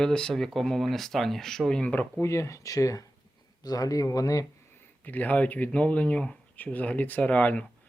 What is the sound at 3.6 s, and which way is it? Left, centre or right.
Speech, left.